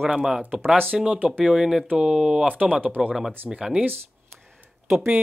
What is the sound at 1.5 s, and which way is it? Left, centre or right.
Speech, centre.